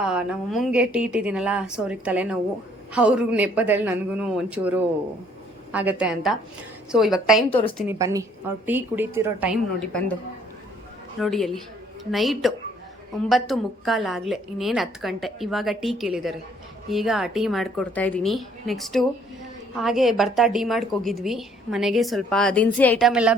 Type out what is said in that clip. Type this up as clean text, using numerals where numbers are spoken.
ನಮ್ಮ ಅಮ್ಮಂಗೆ tea ಇಟ್ಟಿದ್ದೀನಲ್ಲ, so ಅವ್ರಿಗೆ ತಲೆನೋವು, ಅವ್ರಿಗೆ ನೆಪದಲ್ಲಿ ನನಗೂ ಒಂಚೂರು ಆಗುತ್ತೆ ಅಂತ. ಸೊ ಇವಾಗ ಟೈಮ್ ತೋರಿಸ್ತೀನಿ ಬನ್ನಿ. ಅವ್ರು ಟೀ ಕುಡಿತಿರೋ ಟೈಮ್ ನೋಡಿ ಬಂದು ನೋಡಿ. ಅಲ್ಲಿ ನೈಟು 9:45 ಆಗಲೇ, ಇನ್ನೇನು 10 ಗಂಟೆ. ಇವಾಗ ಟೀ ಕೇಳಿದ್ದಾರೆ, ಈಗ ಟೀ ಮಾಡಿಕೊಡ್ತಾ ಇದ್ದೀನಿ. ನೆಕ್ಸ್ಟು ಹಾಗೆ ಬರ್ತಾ ಡಿ ಮಾರ್ಟ್ಗೆ ಹೋಗಿದ್ವಿ, ಮನೆಗೆ ಸ್ವಲ್ಪ ದಿನಸಿ ಐಟಮ್ ಎಲ್ಲ.